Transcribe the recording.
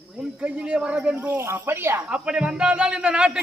உன் கையிலே வர வேண்டும். அப்படியா? அப்படி வந்தால்தான் இந்த நாட்டு.